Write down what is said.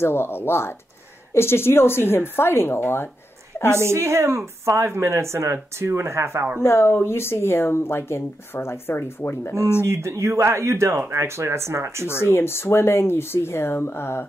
A lot. It's just you don't see him fighting a lot. You see him 5 minutes in a 2.5 hour movie. No, you see him like in for like 30, 40 minutes. You don't, actually. That's not true. You see him swimming. You see him.